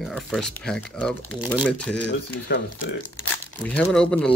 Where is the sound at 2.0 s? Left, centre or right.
Left.